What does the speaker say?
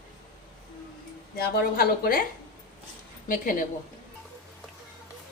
দিয়ে আবারও ভালো করে মেখে নেব।